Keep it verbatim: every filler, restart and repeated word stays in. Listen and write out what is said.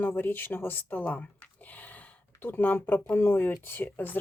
Новорічного стола. Тут нам пропонують.